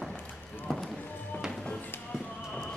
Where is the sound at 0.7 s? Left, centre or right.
Centre.